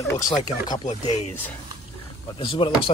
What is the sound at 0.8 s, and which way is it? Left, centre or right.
Speech, left.